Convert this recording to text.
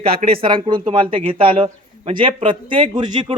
काकडे सरांकडून तुम्हाला ते घेता आलं. म्हणजे प्रत्येक गुरुजीकडून.